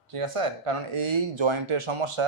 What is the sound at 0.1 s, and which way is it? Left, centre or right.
Speech, right.